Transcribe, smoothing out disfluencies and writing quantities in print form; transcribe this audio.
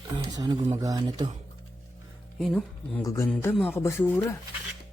Ay, sana gumagana to. Ayun oh, ang gaganda mga kabasura.